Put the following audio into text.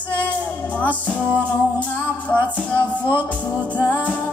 Ma sono una pazza fottuta.